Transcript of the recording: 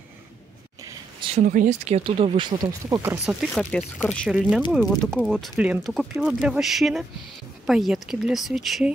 Все, наконец-таки оттуда вышла. Там столько красоты, капец. Короче, льняную вот такую вот ленту купила для вощины. Пайетки для свечей.